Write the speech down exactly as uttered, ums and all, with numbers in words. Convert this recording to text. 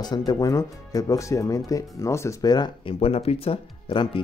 Bastante bueno que próximamente nos espera en Buena Pizza, Gran Pizza.